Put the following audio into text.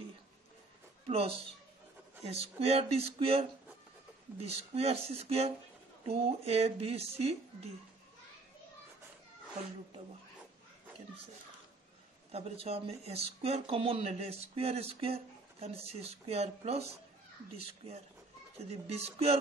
Plus a square d square, b square c square, 2 a b c d whole root over cancel। ତାପରେ ଛୁଆ, ଆମେ ଏ square common ନେଲେ, ଏ square ଏ square, ତାହେଲେ c square plus d square। ଯଦି ବି square।